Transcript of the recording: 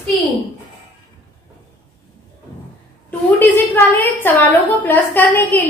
3। 2 digit वाले सवालों को प्लस करने के